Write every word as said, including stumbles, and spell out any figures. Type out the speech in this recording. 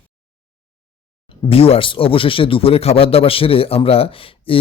Viewers, অবশেষে দুপুরে খাবার দাবার সেরে আমরা।